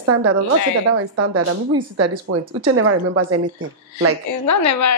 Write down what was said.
Standard. I'm not saying that that one is standard. I'm even sit at this point. Uche never remembers anything. Like, It's not never.